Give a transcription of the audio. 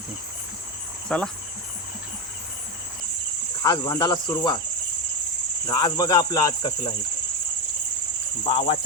चला, घास बांधायला सुरुवात. घास बघा आपला आज कसला आहे. बावाच्या.